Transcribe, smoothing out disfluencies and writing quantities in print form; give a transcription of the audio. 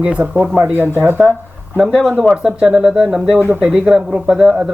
Support ಮಾಡಿ ಅಂತ ಹೇಳ್ತಾ, ನಮ್ಮದೇ ಒಂದು ವಾಟ್ಸಪ್ ಚಾನಲ್ ಅದ, ನಮ್ಮದೇ ಒಂದು ಟೆಲಿಗ್ರಾಮ್ ಗ್ರೂಪ್ ಅದ. ಅದರ.